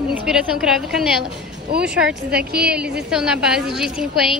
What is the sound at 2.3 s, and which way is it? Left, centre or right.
Speech, right.